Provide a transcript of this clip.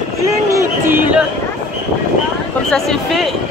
Inutile. Comme ça c'est fait.